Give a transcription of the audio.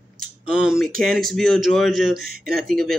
Mechanicsville, Georgia, and I think of